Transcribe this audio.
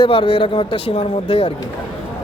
পারবে এরকম একটা সীমার মধ্যেই আর কি।